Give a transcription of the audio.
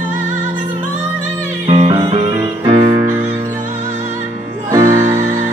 This morning, and you're